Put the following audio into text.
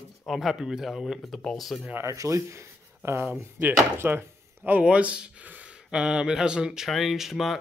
I'm happy with how I went with the balsa now, actually. Yeah, so otherwise, it hasn't changed much.